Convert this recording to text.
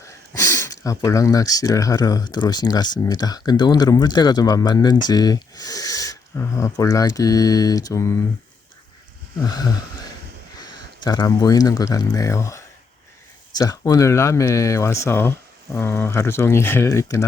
볼락 낚시를 하러 들어오신 것 같습니다. 근데 오늘은 물때가 좀 안 맞는지 볼락이 좀 잘 안 보이는 것 같네요. 자, 오늘 남해에 와서 하루 종일 이렇게.